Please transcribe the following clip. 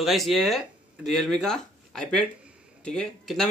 तो गाइस ये है रियलमी का आईपैड, ठीक है। कितना?